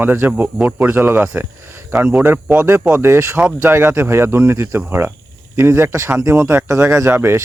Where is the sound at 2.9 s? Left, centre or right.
Right.